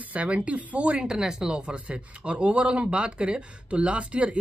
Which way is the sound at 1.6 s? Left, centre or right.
Right.